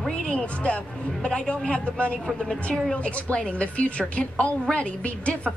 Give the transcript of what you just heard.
Reading stuff, but I don't have the money for the materials. Explaining the future can already be difficult.